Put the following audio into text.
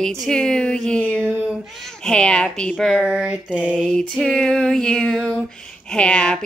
To you. Happy birthday to you. Happy.